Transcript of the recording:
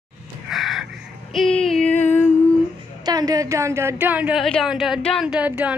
Ew. Dun dun dun dun dun dun dun dun dun dun.